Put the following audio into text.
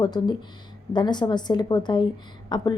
పోతుంది. ధన సమస్యలు పోతాయి. అప్పులు.